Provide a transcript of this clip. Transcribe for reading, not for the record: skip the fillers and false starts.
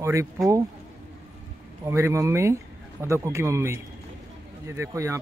और इप्पू और मेरी मम्मी और दक्कू की मम्मी। ये देखो यहाँ।